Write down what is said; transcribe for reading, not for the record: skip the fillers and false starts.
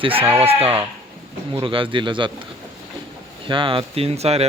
ते 6 वाजता मुरघास दिलं जातं. ह्या तीन चाऱ्या.